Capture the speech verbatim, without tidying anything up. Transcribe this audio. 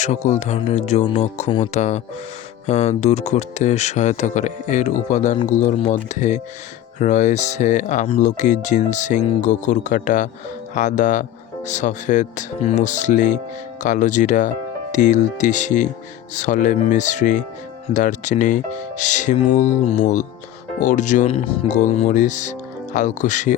সকল ধরনের যৌন অক্ষমতা দূর করতে সহায়তা করে। এর উপাদানগুলোর মধ্যে রয়েছে আমলকি, জিনসিং, গোখরকাঁটা, আদা, সফেদ মুসলি, কালোজিরা, তিল, তিসি, সলেব মিশ্রি, দারচিনি, শিমুল মূল, অর্জুন, গোলমরিচ, আলকুশি।